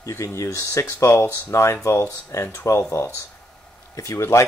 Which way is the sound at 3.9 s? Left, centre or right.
Left.